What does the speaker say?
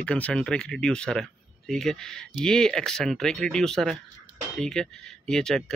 Concentric reducer है, ठीक है। ये एक्सेंट्रिक रिड्यूसर है, ठीक है। ये चेक।